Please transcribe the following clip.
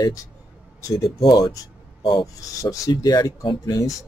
To the board of subsidiary companies.